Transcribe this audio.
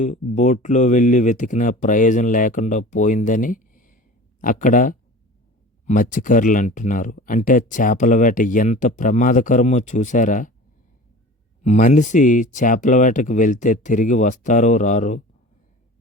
బోట్లో వెళ్ళి వెతికినా ప్రయోజనం లేకుండా పోయిందని అక్కడ మత్స్యకారులు అంటున్నారు. అంటే చేపల వేట ఎంత ప్రమాదకరమో చూసారా? మనిషి చేపల వేటకు వెళ్తే తిరిగి వస్తారో రారో.